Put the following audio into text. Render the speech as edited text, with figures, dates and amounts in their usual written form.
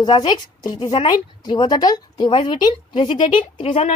2 6, 3 3 9, 3 4 12, 3 5 15, 3 6 18, 3 7.